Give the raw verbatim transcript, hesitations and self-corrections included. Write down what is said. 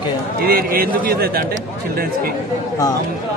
ఇది ఎందుకు యూజ్ అవుతుంది అంటే చిల్డ్రన్స్ కి. ఆ.